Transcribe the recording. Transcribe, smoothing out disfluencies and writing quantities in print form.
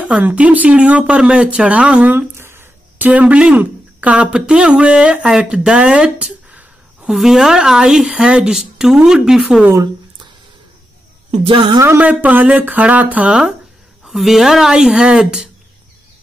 अंतिम सीढ़ियों पर मैं चढ़ा हूं। ट्रेम्बलिंग, कांपते हुए, at that where I had stood before, जहां मैं पहले खड़ा था, where I had.